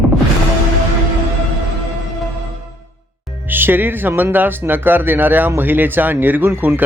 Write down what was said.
शरीर संबंधास नकार देणाऱ्या महिलेचा निर्घृण खून.